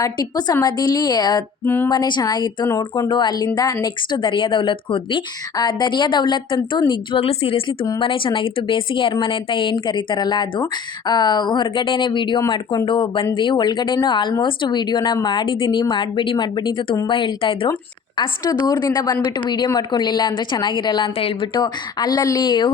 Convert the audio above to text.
ಟಿಪ್ಪು ಸಮಾಧಿಲಿ ತುಂಬಾ ಚೆನ್ನಾಗಿತ್ತು. ನೋಡಿಕೊಂಡು ಅಲ್ಲಿಂದ ನೆಕ್ಸ್ಟ್ ದರಿಯಾ ದೌಲತ್ಗೆ ಹೋದ್ವಿ. ದರಿಯಾ ದೌಲತ್ ಅಂತೂ ನಿಜವಾಗ್ಲೂ ಸೀರಿಯಸ್ಲಿ ತುಂಬಾ ಚೆನ್ನಾಗಿತ್ತು. ಬೇಸಿಗೆ ಅರಮನೆ ಅಂತ ಏನು ಕರೀತಾರಲ್ಲ ಅದು. ಹೊರಗಡೆನೆ ವೀಡಿಯೋ ಮಾಡಿಕೊಂಡು ಬಂದ್ವಿ. ಒಳಗಡೆನೂ ಆಲ್ಮೋಸ್ಟ್ ವೀಡಿಯೋನ ಮಾಡಿದ್ದೀನಿ. ಮಾಡಬೇಡಿ ಮಾಡಬೇಡಿ ಅಂತ ತುಂಬ ಹೇಳ್ತಾಯಿದ್ರು. ಅಷ್ಟು ದೂರದಿಂದ ಬಂದುಬಿಟ್ಟು ವೀಡಿಯೋ ಮಾಡ್ಕೊಳ್ಳಿಲ್ಲ ಅಂದರೆ ಚೆನ್ನಾಗಿರಲ್ಲ ಅಂತ ಹೇಳ್ಬಿಟ್ಟು ಅಲ್ಲಲ್ಲಿ.